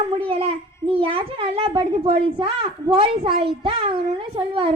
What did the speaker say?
முடியல, நீ யாச்சும் நல்லா படிச்சு போலீஸ் ஆகித்தான் ஆகணும்னு சொல்லுவாரு.